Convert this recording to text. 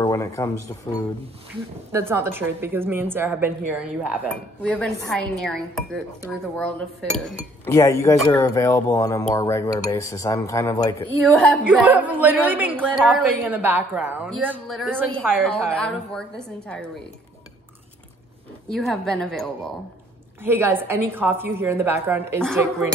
When it comes to food. That's not the truth, because me and Sarah have been here and you haven't. We have been pioneering through the world of food. Yeah, you guys are available on a more regular basis. I'm kind of like... You have literally been coughing in the background. You have literally this entire time. Out of work this entire week. You have been available. Hey guys, any cough you hear in the background is Jake.